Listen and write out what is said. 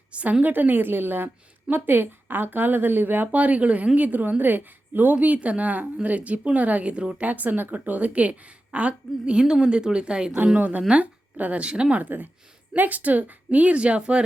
ಸಂಘಟನೆ ಇರಲಿಲ್ಲ. ಮತ್ತು ಆ ಕಾಲದಲ್ಲಿ ವ್ಯಾಪಾರಿಗಳು ಹೆಂಗಿದ್ರು ಅಂದರೆ ಲೋಭಿತನ, ಅಂದರೆ ಜಿಪುಣರಾಗಿದ್ದರು, ಟ್ಯಾಕ್ಸನ್ನು ಕಟ್ಟೋದಕ್ಕೆ ಹಿಂದೆ ಮುಂದೆ ತುಳಿತಾ ಇದ್ರು ಅನ್ನೋದನ್ನು ಪ್ರದರ್ಶನ ಮಾಡ್ತದೆ. ನೆಕ್ಸ್ಟ್ ಮೀರ್ ಜಾಫರ್.